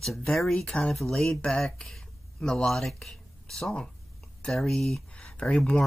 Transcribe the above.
It's a very kind of laid back, melodic song. Very, very warm.